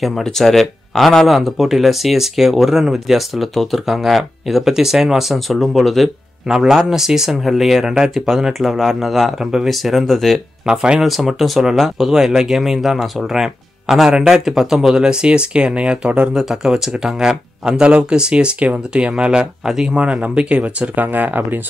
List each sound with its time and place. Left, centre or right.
0.0 s speech: centre
6.4 s speech: centre
10.6 s speech: centre
11.0 s speech: centre; by 16.3 s right
16.3 s speech: centre; by 21.5 s right